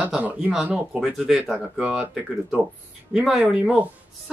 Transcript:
なたの今の個別データが加わってくると、今よりもさ